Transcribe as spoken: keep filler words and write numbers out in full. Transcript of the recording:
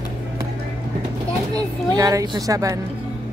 You got it. You push that button.